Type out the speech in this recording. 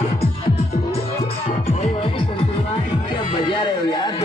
ओए ओए संतूर भाई, क्या बजा रहे हो यार।